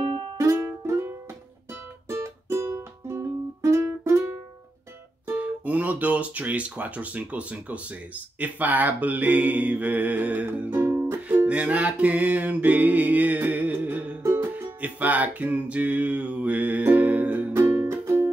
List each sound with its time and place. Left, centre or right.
0.4 s music: right
5.2 s speech: right
8.4 s mantra: right
11.2 s music: centre
14.2 s music: right
14.8 s mantra: centre
17.5 s music: right